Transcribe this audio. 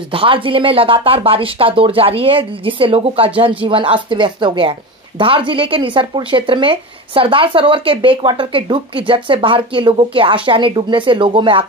धार जिले में लगातार बारिश का दौर जारी है, जिससे लोगों का जनजीवन अस्त व्यस्त हो गया है। धार जिले के निसरपुर क्षेत्र में सरदार सरोवर के बैक वाटर के डूब की जद से बाहर किए लोगों के आशियाने डूबने से लोगों में।